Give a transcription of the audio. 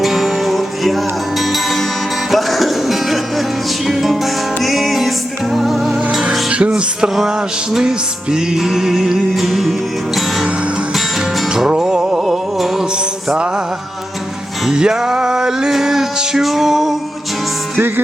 Я подрочу и не страшен страшный спид. Просто я лечу. Ты.